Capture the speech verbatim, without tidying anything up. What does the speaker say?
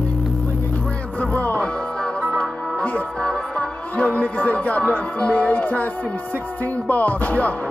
Slinging grams are on. Yeah. Young niggas ain't got nothing for me. Every time see me sixteen bars, yeah.